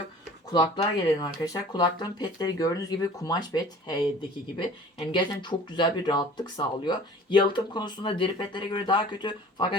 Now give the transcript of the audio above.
Kulaklığa gelelim arkadaşlar. Kulaklığın petleri gördüğünüz gibi kumaş pet H7'deki gibi. Yani gerçekten çok güzel bir rahatlık sağlıyor. Yalıtım konusunda deri petlere göre daha kötü. Fakat